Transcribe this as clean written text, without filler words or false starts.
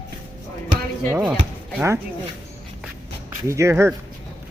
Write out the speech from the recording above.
Oh. Ha? DJ Hurt.